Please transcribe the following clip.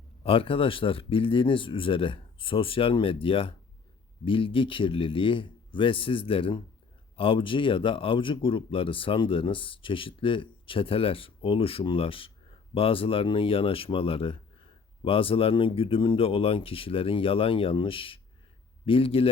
Arkadaşlar, bildiğiniz üzere sosyal medya, bilgi kirliliği ve sizlerin avcı ya da avcı grupları sandığınız çeşitli çeteler, oluşumlar, bazılarının yanaşmaları, bazılarının güdümünde olan kişilerin yalan yanlış bilgiler.